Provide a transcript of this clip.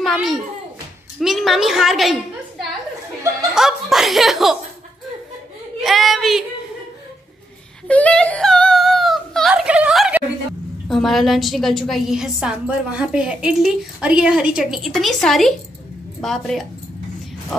मामी, मेरी मामी हार गई। ओ परे हो ले लो, हार गए हार गए। हमारा लंच निकल चुका है। ये है सांभर, वहाँ पे है इडली और ये है हरी चटनी। इतनी सारी, बाप रे।